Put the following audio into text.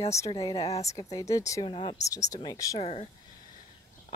Yesterday to ask if they did tune-ups just to make sure.